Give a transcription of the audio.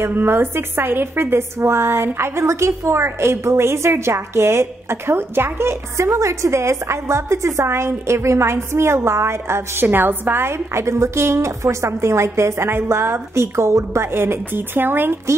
I'm most excited for this one. I've been looking for a blazer jacket, a coat jacket, similar to this. I love the design. It reminds me a lot of Chanel's vibe. I've been looking for something like this, and I love the gold button detailing.